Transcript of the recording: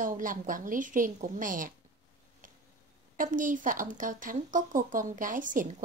Làm quản lý riêng của mẹ. Đông Nhi và ông Cao Thắng có cô con gái xịn.